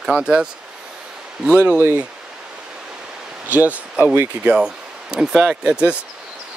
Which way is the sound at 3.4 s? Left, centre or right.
Centre.